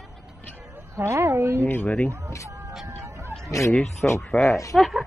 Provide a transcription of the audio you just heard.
Hi. Hey, buddy. Hey, you're so fat.